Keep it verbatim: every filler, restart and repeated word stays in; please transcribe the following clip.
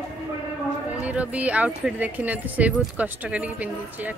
ଭଉଣୀର ବି ଆଉଟଫିଟ୍ ଦେଖିନିଅନ୍ତୁ, ସେ ବହୁତ କଷ୍ଟ କରିକି ପିନ୍ଧିଛି।